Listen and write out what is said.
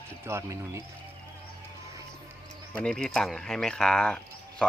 สุดยอดเมนูนี้ วันนี้พี่สั่งให้แม่ค้าส